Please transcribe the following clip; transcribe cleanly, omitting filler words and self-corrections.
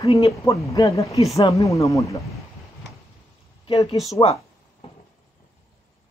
Nenpòt gangan ki zanmi w nan mond lan. Kèlkeswa.